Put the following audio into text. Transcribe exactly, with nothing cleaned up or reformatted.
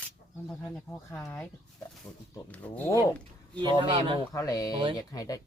มันบ่ทันได้พ่อขายแต่อีตุนลูกพ่อแม่หมู่เขาแหละอยากให้ได้